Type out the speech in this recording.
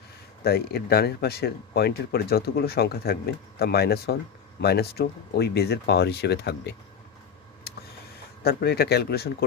তাই এর ডানের পাশের পয়েন্টের পরে যতগুলো সংখ্যা থাকবে তা -1, -2 ওই বেজের পাওয়ার হিসেবে থাকবে। তারপরে এটা ক্যালকুলেশন।